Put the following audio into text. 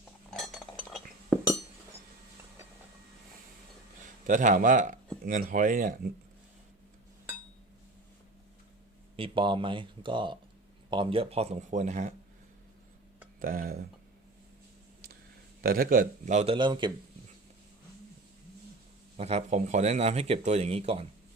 แต่ถามว่าเงินฮ้อยเนี่ย มีปลอมไหมก็ปลอมเยอะพอสมควรนะฮะ แต่ถ้าเกิดเราจะเริ่มเก็บ นะครับผมขอแนะนำให้เก็บตัวอย่างนี้ก่อน